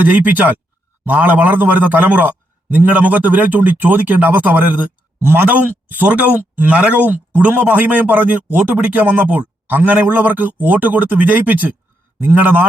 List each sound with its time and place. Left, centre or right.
0.0 s speech: right
5.2 s a man's voice: right